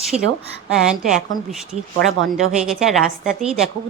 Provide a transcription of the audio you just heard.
ছিল, তো এখন বৃষ্টি পড়া বন্ধ হয়ে গেছে। আর রাস্তাতেই দেখো।